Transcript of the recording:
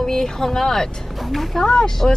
We hung out. Oh my gosh. It was